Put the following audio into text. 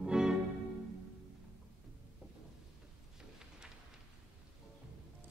(no speech)